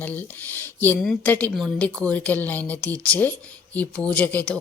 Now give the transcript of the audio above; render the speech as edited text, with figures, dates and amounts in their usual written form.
ఎంతటి మొండి కోరికలనైనా తీర్చే ఈ పూజకైతే.